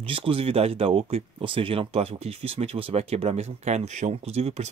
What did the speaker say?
De exclusividade da Oakley, ou seja, ele é um plástico que dificilmente você vai quebrar mesmo que caia no chão. Inclusive o